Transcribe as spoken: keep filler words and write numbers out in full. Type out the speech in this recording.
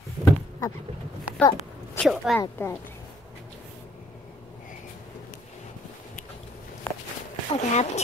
아빠 좋아하다. Okay, I have.